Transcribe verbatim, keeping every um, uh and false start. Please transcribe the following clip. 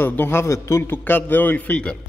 I don't have the tool to cut the oil filter.